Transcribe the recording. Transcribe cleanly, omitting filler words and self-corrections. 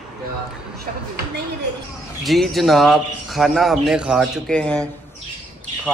जी जनाब, खाना हमने खा चुके हैं।